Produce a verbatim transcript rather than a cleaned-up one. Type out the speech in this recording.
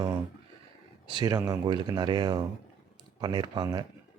ஸ்ரீரங்கம் கோயிலுக்கு நிறைய பண்ணியிருப்பாங்க.